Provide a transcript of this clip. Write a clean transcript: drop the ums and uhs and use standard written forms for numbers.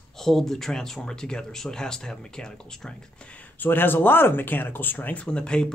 hold the transformer together, so it has to have mechanical strength. So it has a lot of mechanical strength when the paper